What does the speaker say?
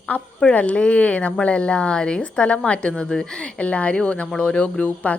അപ്പോഴല്ലേ നമ്മളെല്ലാവരെയും സ്ഥലം മാറ്റുന്നത്. എല്ലാവരും നമ്മളോരോ ഗ്രൂപ്പാക്കി.